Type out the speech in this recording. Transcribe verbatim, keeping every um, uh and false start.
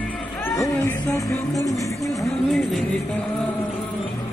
वो ऐसा फिकर मिलेगा।